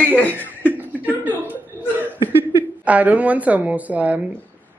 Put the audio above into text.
I don't want samosa. I'm.